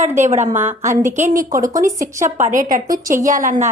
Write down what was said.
దేవుడమ్మా, అందుకే నీ కొడుకుని శిక్ష పడేటట్టు చెయ్యాలన్నారు.